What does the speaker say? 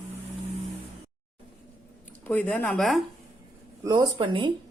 இப்போ இதை நம்ம க்ளோஸ் பண்ணி